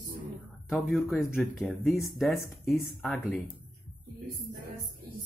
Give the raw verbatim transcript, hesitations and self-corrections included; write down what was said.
To biurko jest brzydkie. This desk is ugly. This desk is.